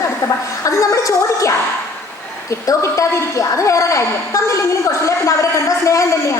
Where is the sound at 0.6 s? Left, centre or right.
Left.